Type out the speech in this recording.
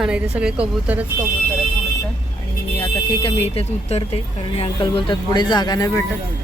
आणि इथे सगळे कबूतरच कबूतरच उडतात. आणि आता ठीक आहे, मी इथेच उतरते, कारण हे अंकल बोलतात पुढे जागा नाही भेटत.